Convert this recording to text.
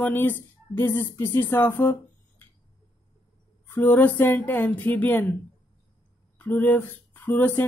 One is this species of fluorescent amphibian. Fluorescent.